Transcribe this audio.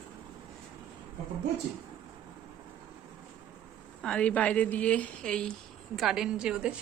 আর এই বাইরে দিয়ে এই গার্ডেন যে ওদের।